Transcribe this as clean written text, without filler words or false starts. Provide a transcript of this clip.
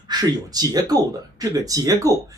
是有结构的，这个结构。